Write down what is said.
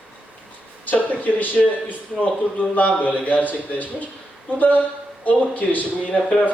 Çatı kirişi üstüne oturduğundan böyle gerçekleşmiş. Bu da oluk kirişi. Bu yine.